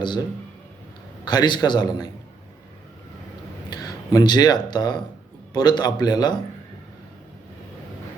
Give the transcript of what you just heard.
अर्ज खारिज का झाला नाही? म्हणजे आता परत आपल्याला.